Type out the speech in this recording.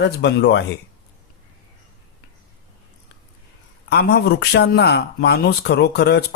बनलो आहे. आम्हा वृक्षांना माणूस खरोखरच.